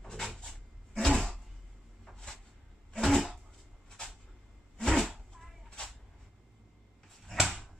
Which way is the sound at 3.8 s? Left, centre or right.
Centre.